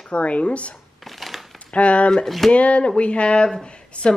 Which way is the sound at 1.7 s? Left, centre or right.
Left.